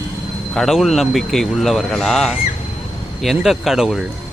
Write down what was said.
கடவுள் நம்பிக்கை உள்ளவர்களா? எந்த கடவுள்?